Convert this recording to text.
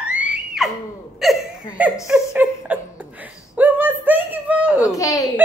Oh, cringe. Cringe. Where my stinky boo? Okay.